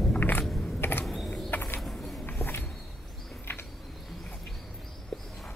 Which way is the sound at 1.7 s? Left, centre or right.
Centre.